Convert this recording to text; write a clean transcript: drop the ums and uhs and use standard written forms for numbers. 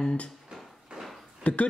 And the good